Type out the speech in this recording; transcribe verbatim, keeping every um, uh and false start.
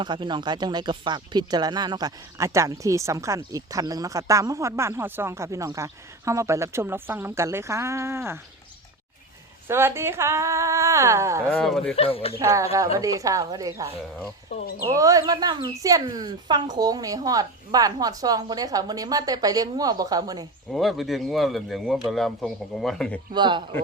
ค่ะพี่น้องคะจังไดก็ฝากพิจารณาเนาะค่ะอาจารย์ที่สำคัญอีกท่านหนึ่งเนาะค่ะตามมาฮอดบ้านฮอดซองค่ะพี่น้องค่ะเฮามาไปรับชมรับฟังน้ำกันเลยค่ะ สวัสดีค่ะ ครับสวัสดีครับสวัสดี ค่ะค่ะสวัสดีค่ะสวัสดีค่ะ เออเอา โอ้ยมานำเสี้ยนฟังโค้งนี่ฮอดบ้านฮอดซองพุ่นนี้ค่ะมื้อนี้มาแต่ไปเลี้ยงงัวบ่ค่ะมื้อนี้ โอ้ยไปเลี้ยงงัวเลยเลี้ยงงัวไปลามทงของกมานี่ ว่า